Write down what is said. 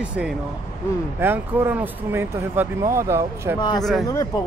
Seno è ancora uno strumento che va di moda? Cioè, ma secondo me poco.